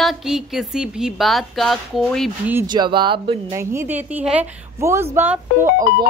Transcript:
की किसी भी बात का कोई भी जवाब नहीं देती है, वो उस बात को।